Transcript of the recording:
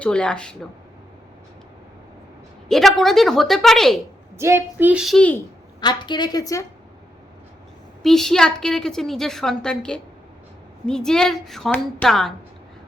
চলে আসলো। এটা কোনোদিন হতে পারে যে পিসি আটকে রেখেছে, পিসি আটকে রেখেছে নিজের সন্তানকে, নিজের সন্তান।